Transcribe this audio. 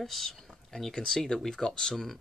And you can see that we've got some